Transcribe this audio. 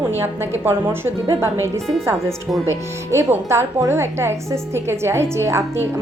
উনি আপনাকে পরামর্শ দিবে বা মেডিসিন সাজেস্ট করবে। এবং তারপরেও একটা অ্যাক্সেস থেকে যায় যে আপনি।